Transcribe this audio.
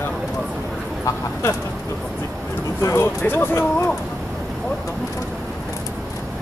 내려오세요. 너무 꺼져.